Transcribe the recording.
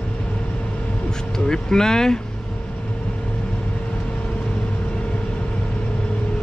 Už to vypne.